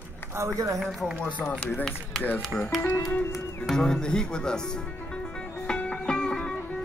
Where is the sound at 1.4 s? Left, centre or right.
Left.